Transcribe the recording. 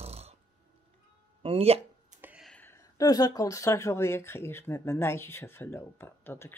Ja. Dus dat komt straks wel weer. Ik ga eerst met mijn meisjes even lopen. Dat ik